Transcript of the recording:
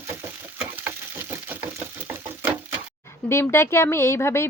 ডিমটাকে আমি এইভাবেই